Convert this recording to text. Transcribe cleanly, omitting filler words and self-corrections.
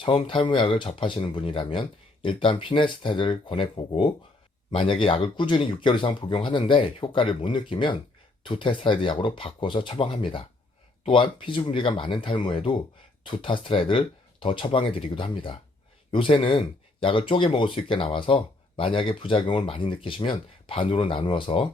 처음 탈모약을 접하시는 분이라면 일단 피나스테리드를 권해보고 만약에 약을 꾸준히 6개월 이상 복용하는데 효과를 못 느끼면 두타스테라이드 약으로 바꿔서 처방합니다. 또한 피지 분비가 많은 탈모에도 두타스테라이드를 더 처방해 드리기도 합니다. 요새는 약을 쪼개 먹을 수 있게 나와서 만약에 부작용을 많이 느끼시면 반으로 나누어서